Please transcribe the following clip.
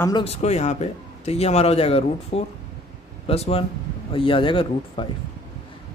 हम लोग इसको यहाँ पे, तो ये हमारा हो जाएगा √4 प्लस 1 और ये आ जाएगा √5।